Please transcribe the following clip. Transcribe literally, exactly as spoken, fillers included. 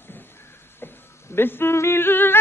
بسم الله.